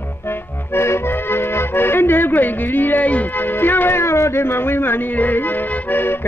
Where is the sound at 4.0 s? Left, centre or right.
Left.